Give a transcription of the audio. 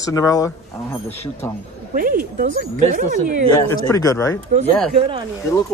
Cinderella. I don't have the shoe tongue. Wait, those look good on you. Yes, it's pretty good, right? Those look good on you. They look